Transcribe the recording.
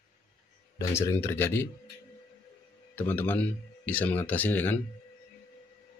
Dan sering terjadi, teman-teman bisa mengatasinya dengan